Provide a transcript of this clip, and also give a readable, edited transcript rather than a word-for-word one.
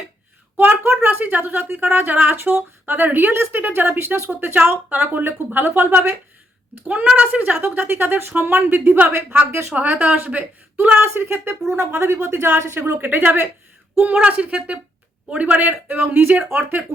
কর্কট রাশির জাতক জাতিকারা যারা আছো, তাদের রিয়েল এস্টেটের যারা বিজনেস করতে চাও, তারা করলে খুব ভালো ফল পাবে। কন্যা রাশির জাতক জাতিকাদের সম্মান বৃদ্ধি পাবে, ভাগ্যের সহায়তা আসবে। তুলা রাশির ক্ষেত্রে পুরোনো বাধা বিপত্তি যা আছে সেগুলো কেটে যাবে। কুম্ভ রাশির ক্ষেত্রে পরিবারের এবং নিজের অর্থের।